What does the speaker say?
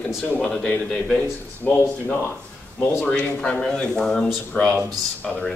Consume on a day-to-day basis. Moles do not. Moles are eating primarily worms, grubs, other